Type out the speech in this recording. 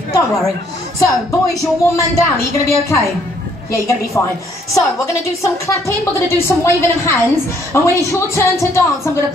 Don't worry. So, boys, you're one man down. Are you going to be okay? Yeah, you're going to be fine. So, we're going to do some clapping, we're going to do some waving of hands, and when it's your turn to dance, I'm going to